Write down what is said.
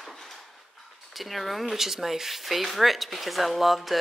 Dinner room, which is my favorite because I love the